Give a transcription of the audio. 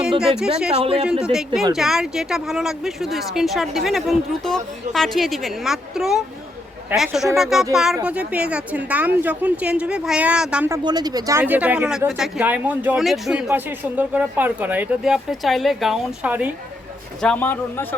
Change আছে, শেষ দেখবেন, তাহলে আপনি দেখতে পর্যন্ত দেখবেন। পারবেন। যার যেটা ভালো লাগবে শুধু স্ক্রিনশট দিবেন এবং দ্রুত পাঠিয়ে দিবেন। মাত্র 100 টাকা পার গজে পেয়ে যাচ্ছেন। দাম যখন চেঞ্জ হবে ভাইয়া দামটা বলে দিবে। যার যেটা ভালো লাগবে দেখেন, ডায়মন্ড জর্জেট দুই পাশে সুন্দর করে পার করা। এটা দিয়ে আপনি চাইলে গাউন, শাড়ি, জামা, রন্না সব।